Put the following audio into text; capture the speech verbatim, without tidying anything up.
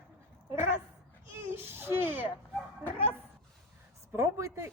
Раз. І ще. Раз. Спробуйте.